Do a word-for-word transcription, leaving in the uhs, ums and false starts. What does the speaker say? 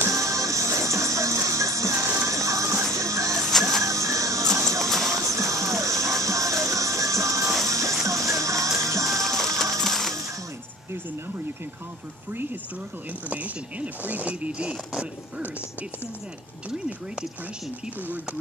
Points. There's a number you can call for free historical information and a free D V D. But first, it says that during the Great Depression, people were